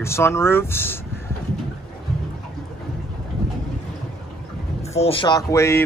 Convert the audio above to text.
Your sunroofs, full shockwave.